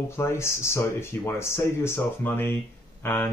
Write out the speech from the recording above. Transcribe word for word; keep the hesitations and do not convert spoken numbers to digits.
Place. So if you want to save yourself money and